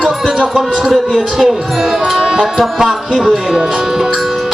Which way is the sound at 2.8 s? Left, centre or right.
Centre.